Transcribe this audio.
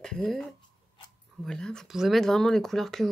peu. Voilà, vous pouvez mettre vraiment les couleurs que